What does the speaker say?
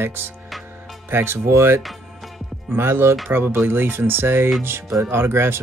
Packs of what? My luck, probably Leaf and Sage, but autographs